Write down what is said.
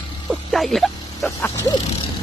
ตกใจเลย